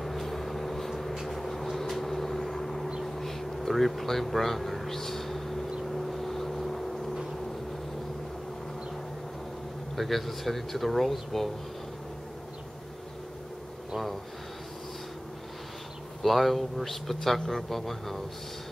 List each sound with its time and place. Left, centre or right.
0.0 s vehicle: centre
3.0 s a sound: centre
5.9 s vehicle: centre
9.9 s a man's voice: centre
16.2 s a man's voice: centre